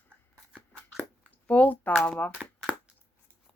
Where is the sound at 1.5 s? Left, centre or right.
Left.